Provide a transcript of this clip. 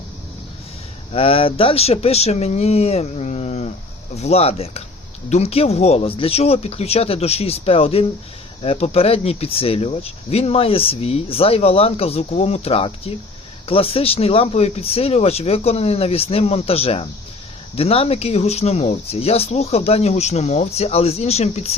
Далі пише мені Владик. Думки вголос. Для чого підключати до 6P1 попередній підсилювач? Він має свій, зайва ланка в звуковому тракті. Класичний ламповий підсилювач виконаний навісним монтажем. Динаміки і гучномовці. Я слухав дані гучномовці, але з іншим підсилювачем.